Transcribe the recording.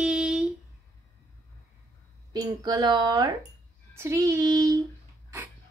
Pink color 3.